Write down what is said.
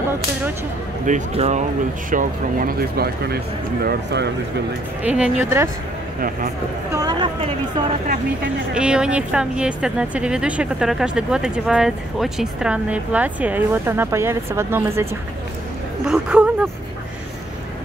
About Pedroche? This girl will show from one of these balconies on the other side of this building. In a new dress? Uh-huh. Todas las televisoras transmiten desde И у них там есть одна телеведущая, которая каждый год одевает очень странные платья. И вот она появится в одном из этих балконов.